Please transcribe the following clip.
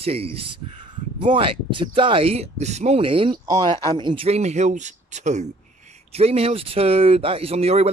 Right, today, this morning, I am in Dreamhills 2. Dreamhills 2, that is on the Orihuela.